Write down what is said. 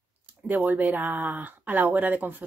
De volver a la hoguera de